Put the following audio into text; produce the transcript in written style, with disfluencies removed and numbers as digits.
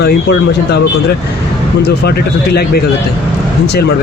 Imported machine ತಗೋಬೇಕು ಅಂದರೆ ಒಂದು 40 ಟು 50 ಲ್ಯಾಕ್ ಬೇಕಾಗುತ್ತೆ ಇನ್ಸೇಲ್ ಮಾಡಬೇಕು.